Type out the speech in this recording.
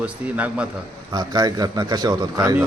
वस्ती नागमाथा. हा, काय घटना कशा होतात, काय? आम्ही.